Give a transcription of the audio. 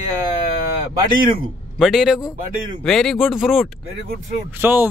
Badirugu. Badirugu? Badirugu. Very good fruit. Very good fruit. So.